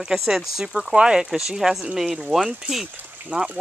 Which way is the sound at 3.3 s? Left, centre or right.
Right.